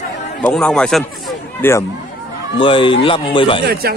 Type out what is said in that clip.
Bóng ra ngoài sân. Điểm 15-17.